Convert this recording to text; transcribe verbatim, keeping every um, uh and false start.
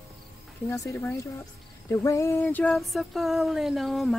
Can y'all see the raindrops? The raindrops are falling on my